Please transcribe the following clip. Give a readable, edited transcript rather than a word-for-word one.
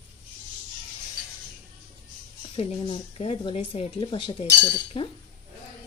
Filling നിറക്കുക. ഇതുപോലെ സൈഡിൽ പശ തേച്ച് കൊടുക്കുക.